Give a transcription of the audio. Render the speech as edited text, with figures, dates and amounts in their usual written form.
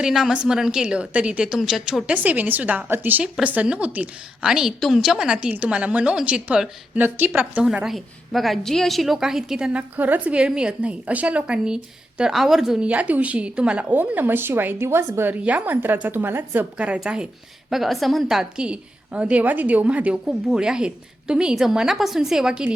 नामस्मरण केलं तरी ते तुमच्या छोट्या सेवेने सुद्धा अतिशय प्रसन्न होतील आणि तुमच्या मनातील तुम्हाला मनोवंचित फळ नक्की प्राप्त होणार आहे. बघा, जी अशी लोक आहेत की त्यांना खरंच वेळ मिळत नाही, अशा लोकांनी तर आवर्जून या दिवशी तुम्हाला ओम नमः शिवाय दिवसभर या मंत्राचा तुम्हाला जप करायचा आहे. बघा, असं म्हणतात की देवादिदेव महादेव खूप भोळे आहेत. तुम्ही जर मनापासून सेवा केली.